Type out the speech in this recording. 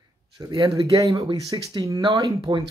So at the end of the game, it'll be 69 points.